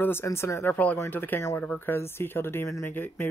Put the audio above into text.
This incident, they're probably going to the king or whatever because he killed a demon. Maybe.